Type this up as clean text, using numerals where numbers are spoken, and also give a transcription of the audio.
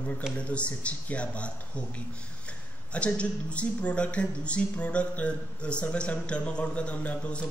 कर ले तो इससे अच्छी क्या बात होगी। अच्छा, जो दूसरी प्रोडक्ट है, दूसरी product Sarfa Islamic term account का तो हमने आप लोगों से।